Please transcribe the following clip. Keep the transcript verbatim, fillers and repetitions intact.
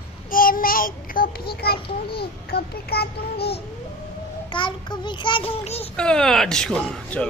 ये मैं coffee काटूंगी, coffee काटूंगी, काल को भी काटूंगी। चलो।